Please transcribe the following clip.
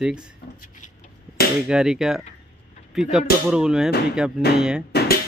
6। ये गाड़ी का पिकअप का प्रॉब्लम है, पिकअप नहीं है।